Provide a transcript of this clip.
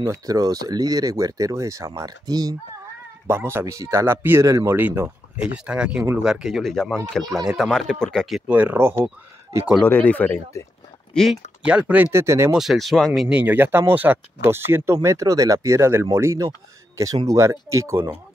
Nuestros líderes huerteros de San Martín, vamos a visitar la Piedra del Molino. Ellos están aquí en un lugar que ellos le llaman que el planeta Marte, porque aquí todo es rojo y colores diferentes. Y al frente tenemos el Swan, mis niños. Ya estamos a 200 metros de la Piedra del Molino, que es un lugar ícono.